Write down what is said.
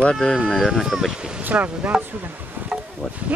Вкладываем, наверное, кабачки. Сразу, да, отсюда? Вот.